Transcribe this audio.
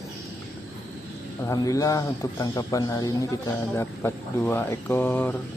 Alhamdulillah untuk tangkapan hari ini kita dapat 2 ekor.